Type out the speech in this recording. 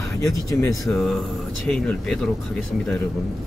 여기쯤에서 체인을 빼도록 하겠습니다, 여러분.